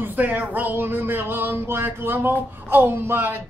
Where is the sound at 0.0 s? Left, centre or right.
Right.